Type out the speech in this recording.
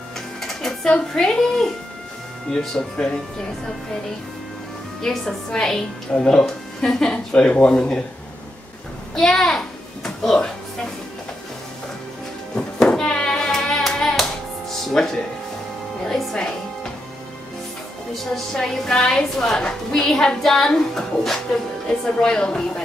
It's so pretty. You're so pretty. You're so pretty. You're so sweaty. I know. It's very warm in here. Yeah. Oh. Sexy. Next. Sweaty. Really sweaty. We shall show you guys what we have done. It's a royal we, by